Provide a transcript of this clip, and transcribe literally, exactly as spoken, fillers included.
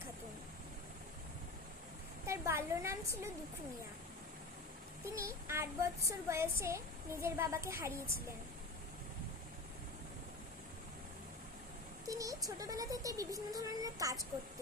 খাতুন। তার বাল্য নাম ছিল দুখু মিয়া। তিনি আট বৎসর বয়সে নিজের বাবাকে হারিয়েছিলেন। তিনি ছোটবেলা থেকে বিভিন্ন ধরনের কাজ করতেন।